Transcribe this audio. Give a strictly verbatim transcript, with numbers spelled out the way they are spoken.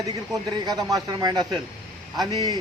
देखील कोणतरी एखादा मास्टर माइंड असेल आणि.